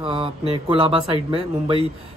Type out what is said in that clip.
अपने कोलाबा साइड में, मुंबई।